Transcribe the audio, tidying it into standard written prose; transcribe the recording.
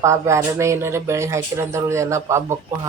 ಬ್ಯಾರೆನ ಏನಾರ ಬೆಳೆ ಹಾಕಿರಂದ್ರ ಎಲ್ಲ ಪಾಪ ಬಕ್ಕು.